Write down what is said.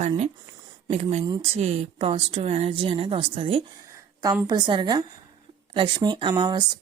మీకు మంచి positive energy అనేది వస్తుంది. కంపల్సరిగా లక్ష్మీ అమావాస్య.